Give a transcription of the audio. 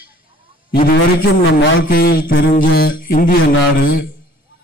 இதுவரைக்கும் நம் வாழ்க்கையில் தெரிஞ்ச இந்திய நாடு.